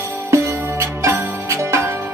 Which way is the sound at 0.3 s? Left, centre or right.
Right.